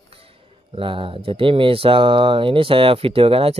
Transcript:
Lah, jadi misal ini saya videokan aja.